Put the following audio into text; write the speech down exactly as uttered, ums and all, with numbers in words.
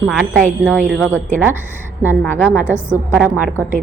ಮಾಡ್ತಾ ಇದ್ನೋ ಇಲ್ವೋ ಗೊತ್ತಿಲ್ಲ, ನನ್ನ ಮಗ ಮಾತ್ರ ಸೂಪರಾಗಿ ಮಾಡಿಕೊಟ್ಟಿದ್ದ.